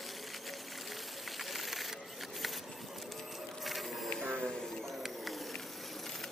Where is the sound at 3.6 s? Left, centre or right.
Centre.